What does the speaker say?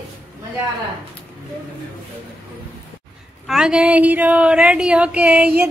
मजा आ रहा है। आ गए हीरो रेडी होके। ये।